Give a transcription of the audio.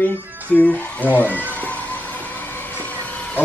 3, 2, 1.